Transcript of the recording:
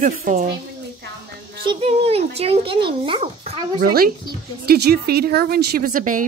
Beautiful. She didn't even drink any milk. Really? Did you feed her when she was a baby?